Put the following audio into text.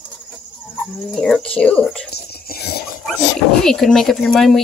You're cute. You couldn't make up your mind what